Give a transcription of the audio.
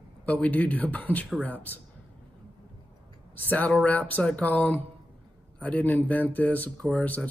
But we do a bunch of wraps. Saddle wraps, I call them. I didn't invent this, of course.